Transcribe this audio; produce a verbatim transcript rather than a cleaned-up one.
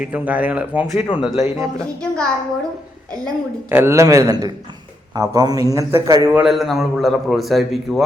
ഷീറ്റും കാര്യങ്ങളും ഫോം ഷീറ്റും ഉണ്ടല്ലേ ഇതിനെ? ഷീറ്റും കാർഡ്ബോർഡും എല്ലാം കൂടി. എല്ലാം വരുന്നുണ്ട്. അപ്പം ഇങ്ങനത്തെ കഴിവുകളെല്ലാം നമ്മൾ പിള്ളേരെ പ്രോത്സാഹിപ്പിക്കുക.